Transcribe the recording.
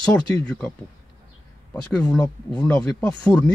Sortie du capot. Parce que vous n'avez pas fourni.